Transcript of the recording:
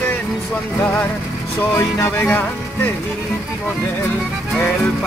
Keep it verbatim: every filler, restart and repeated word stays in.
En su andar, soy navegante y timonel. El